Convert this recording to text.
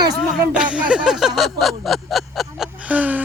Mas maganda ka sa hapon.